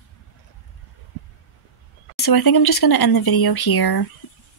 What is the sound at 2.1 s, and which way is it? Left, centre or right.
Speech, left.